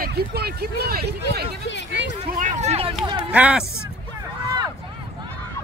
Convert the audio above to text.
Keep going, keep going, keep going. Give him space. Pass.